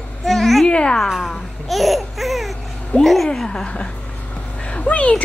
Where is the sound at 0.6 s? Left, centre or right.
Centre.